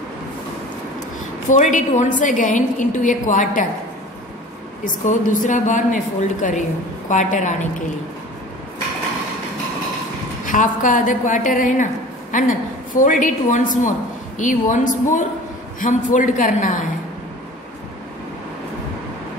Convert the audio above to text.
Fold it once again into a quarter. इसको दूसरा बार मैं फोल्ड कर रही हूँ क्वार्टर आने के लिए। हाफ का आधा क्वार्टर है ना, and fold it once more. ये वंस मोर हम फोल्ड करना है।